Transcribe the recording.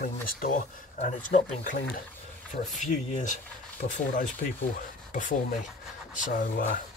Clean this door, and it's not been cleaned for a few years before those people before me. So.